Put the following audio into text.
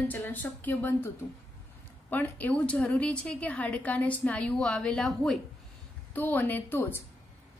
ચલન શક્ય બનતું હતું. પણ એવું જરૂરી છે કે હાડકાને સ્નાયુઓ આવેલા હોય તો અને તો જ.